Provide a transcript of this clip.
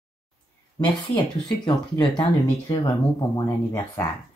Merci à tous ceux qui ont pris le temps de m'écrire un mot pour mon anniversaire.